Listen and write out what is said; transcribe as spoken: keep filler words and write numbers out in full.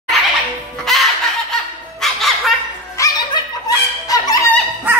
(no speech)